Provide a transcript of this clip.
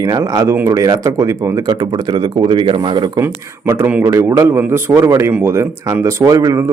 அது உங்களுடைய ரத்த கொதிப்பை வந்து கட்டுப்படுத்துறதுக்கு உதவிகரமாக இருக்கும். மற்றும் உங்களுடைய உடல் வந்து சோர்வடையும் போது அந்த சோர்விலிருந்து